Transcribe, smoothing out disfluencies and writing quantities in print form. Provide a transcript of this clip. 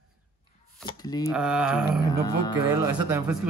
Ay, no puedo creerlo. Esa también fue exclusiva.